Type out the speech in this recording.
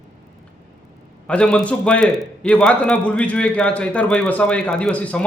આજે મનસુખભાઈએ એ વાત ના ભૂલવી જોઈએ કે આ ચૈતરભાઈ વસાવા એક આદિવાસી સમાજ.